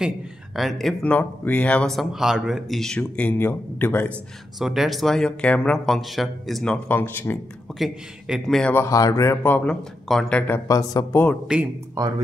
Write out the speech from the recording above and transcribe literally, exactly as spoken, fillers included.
Okay, and if not, we have a some hardware issue in your device, so that's why your camera function is not functioning. Okay, it may have a hardware problem. Contact Apple support team or